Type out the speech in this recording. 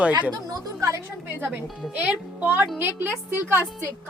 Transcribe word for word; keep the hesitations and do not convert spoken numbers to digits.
একদম নতুন কালেকশন পেয়ে যাবেন। এরপর নেকলেস সিল্ক আসছে।